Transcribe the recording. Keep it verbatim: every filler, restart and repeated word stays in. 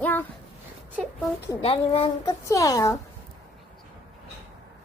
십 분 기다리면 끝이에요.